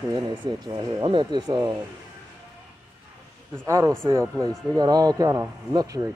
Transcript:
NSX right here. I'm at this auto sale place. They got all kind of luxury.